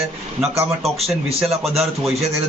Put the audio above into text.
નકામા ટોક્સિન વિસેલા પદાર્થ હોય છે તેને.